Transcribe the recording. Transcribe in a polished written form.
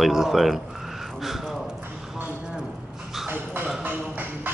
Leave the phone. Oh my God, just calm down. Okay, I don't know.